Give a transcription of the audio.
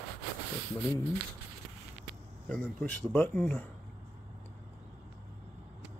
With my knees. And then push the button.